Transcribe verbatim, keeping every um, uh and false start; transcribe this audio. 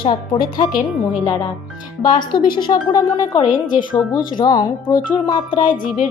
পোশাক পরে থাকেন মহিলারা। বাস্তু বিশেষজ্ঞরা মনে করেন যে সবুজ রং প্রচুর মাত্রায় জীবের।